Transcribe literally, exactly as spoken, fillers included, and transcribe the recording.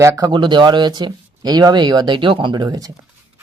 ব্যাখ্যাগুলো দেওয়া রয়েছে। এইভাবে এই অধ্যায়টিও কমপ্লিট হয়েছে।